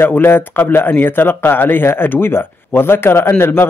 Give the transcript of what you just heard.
تساؤلات قبل أن يتلقى عليها أجوبة. وذكر أن المغرب.